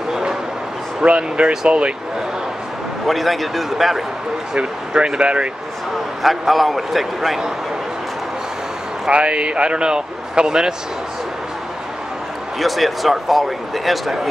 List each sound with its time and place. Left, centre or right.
0.1 s a sound: centre
1.0 s a man's voice: right
3.1 s speech: centre
4.6 s a man's voice: centre
6.2 s speech: centre
9.1 s a man's voice: right
12.5 s speech: centre